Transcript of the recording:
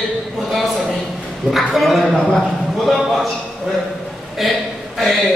Botar orçamento. A Câmara da parte? Vou dar parte.